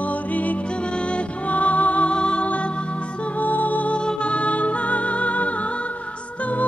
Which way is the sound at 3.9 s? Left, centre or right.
Centre.